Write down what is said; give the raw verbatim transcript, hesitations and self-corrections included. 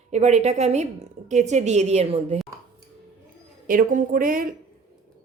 এবার এটাকে আমি কেচে দিয়ে দিই এর মধ্যে এরকম করে।